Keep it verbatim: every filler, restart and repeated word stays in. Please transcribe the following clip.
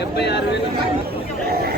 డెబ్బై ఆరు వేలు.